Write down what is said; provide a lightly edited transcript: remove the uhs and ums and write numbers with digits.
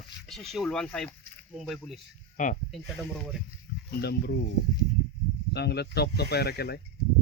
शिवलवान साहेब, Mumbai police. त्यांच्या डमरूवर आहे. डमरू चांगला टॉपचा पायरा केलाय.